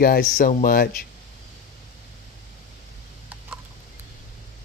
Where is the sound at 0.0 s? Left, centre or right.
Left.